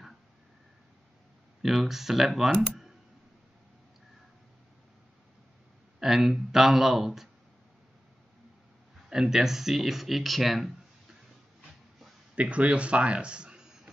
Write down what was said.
You select one and download, and then see if it can decrypt your files.